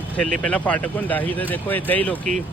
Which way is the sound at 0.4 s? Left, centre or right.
Centre.